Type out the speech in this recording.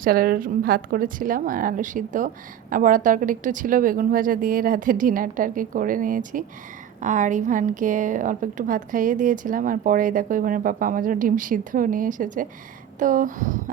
চালের ভাত করেছিলাম আর আলু সিদ্ধ আর বড়ার তরকারি একটু ছিল, বেগুন ভাজা দিয়ে রাতে ডিনারটা আর কি করে নিয়েছি। আর ইভানকে অল্প একটু ভাত খাইয়ে দিয়েছিলাম। আর পরে দেখো ইভানের পাপা আমার জন্য ডিম সিদ্ধ নিয়ে এসেছে। তো।